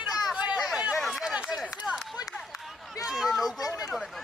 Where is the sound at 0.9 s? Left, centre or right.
Centre.